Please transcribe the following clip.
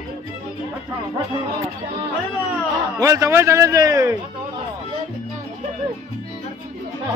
Vuelta, vuelta, Lende.